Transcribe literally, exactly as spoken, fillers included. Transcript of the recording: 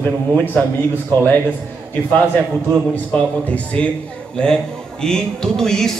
Vendo muitos amigos, colegas que fazem a cultura municipal acontecer, né? E tudo isso.